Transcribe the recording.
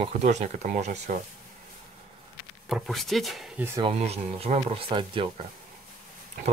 Художник, это можно все пропустить, если вам нужно. Нажимаем просто отделка.